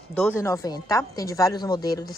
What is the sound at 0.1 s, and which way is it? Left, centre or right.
A woman's voice, centre.